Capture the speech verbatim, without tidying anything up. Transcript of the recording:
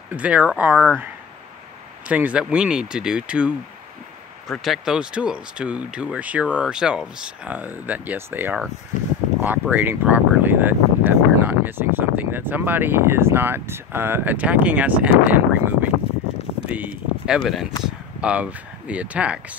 There are things that we need to do to protect those tools, to, to assure ourselves uh, that yes, they are operating properly, that, that we're not missing something, that somebody is not uh, attacking us and then removing the evidence of the attacks.